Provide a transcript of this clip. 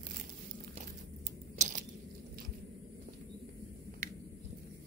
(no speech)